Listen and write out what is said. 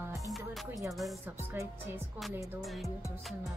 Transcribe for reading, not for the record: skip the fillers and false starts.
ఇంతవరకు ఎవరు subscribe చేసుకోలేదో, video చూస్తున్నారు.